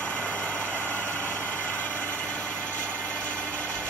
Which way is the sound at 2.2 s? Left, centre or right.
Centre.